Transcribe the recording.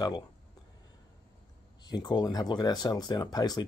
Saddle. You can call and have a look at our saddles down at Paisley,